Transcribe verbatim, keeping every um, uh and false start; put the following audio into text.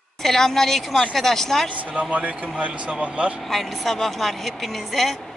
Selamünaleyküm arkadaşlar. Selamun aleyküm, hayırlı sabahlar. Hayırlı sabahlar hepinize.